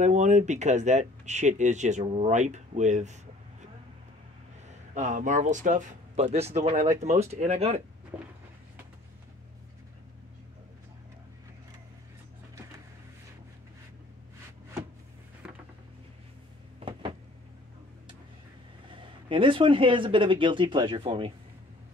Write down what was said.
I wanted because that shit is just ripe with Marvel stuff. But this is the one I like the most, and I got it. And this one is a bit of a guilty pleasure for me.